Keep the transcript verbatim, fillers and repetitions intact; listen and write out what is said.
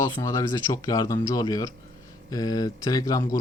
Olsun, o da bize çok yardımcı oluyor. E, Telegram grubu.